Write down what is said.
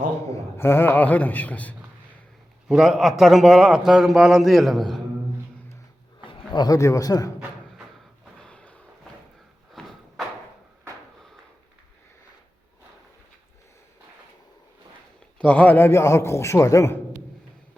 He he, ahır demiş biraz. Bura atların bağlandığı yerler böyle. Ahır diye baksana. Daha hala bir ahır kokusu var, değil mi?